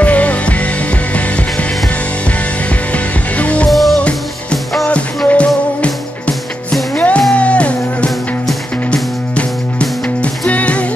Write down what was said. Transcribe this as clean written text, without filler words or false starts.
The walls are closing in.